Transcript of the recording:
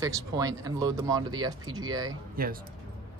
Fixed point and load them onto the FPGA. Yes.